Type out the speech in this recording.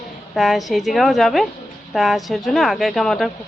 তা সেই জায়গাও যাবে। তা সেজন্য আগে আগে আমারটা।